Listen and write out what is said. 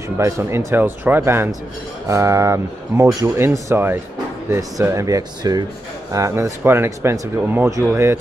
Based on Intel's tri-band module inside this NVX2. Now, this is quite an expensive little module here,